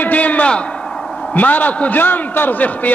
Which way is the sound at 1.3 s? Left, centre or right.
Left.